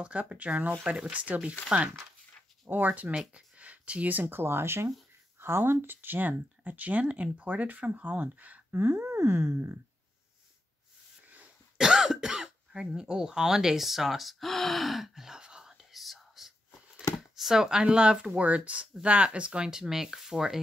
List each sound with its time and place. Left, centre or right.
0.0 s speech: centre
2.7 s speech: right
11.2 s cough: right
11.8 s cough: centre
17.4 s speech: centre